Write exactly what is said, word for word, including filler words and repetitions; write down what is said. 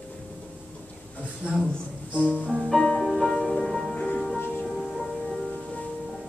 A flower grows.